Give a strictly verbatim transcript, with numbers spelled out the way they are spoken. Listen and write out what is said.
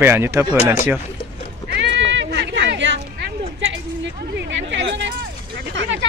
Vẻ như thấp hơn lần trước.